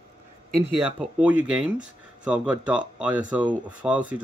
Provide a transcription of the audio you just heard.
In here, put all your games. So I've got .iso files, so you